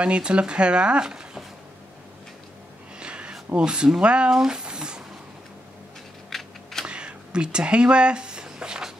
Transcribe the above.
I need to look her up. Orson Welles. Rita Hayworth.